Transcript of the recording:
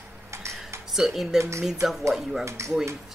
So in the midst of what you are going